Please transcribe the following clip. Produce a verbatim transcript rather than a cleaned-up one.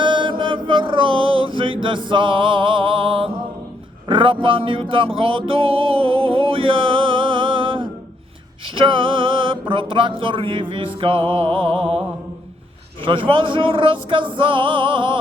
Не ворожий десант, рапанів там годує, ще про тракторні війська щось можу розказати.